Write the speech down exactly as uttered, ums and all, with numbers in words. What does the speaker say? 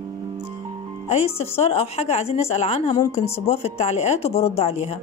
اي استفسار أو حاجة عايزين نسأل عنها ممكن تسيبوها في التعليقات وبرد عليها.